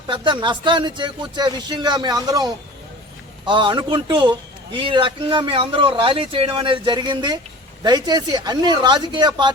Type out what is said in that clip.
పెద్ద నష్టాన్ని చేకూర్చే విషయంగా మేము అందరం అనుకుంటూ ఈ రకంగా మేము అందరూ ర్యాలీ చేయడం అనేది జరిగింది. దయచేసి అన్ని రాజకీయ పార్టీ.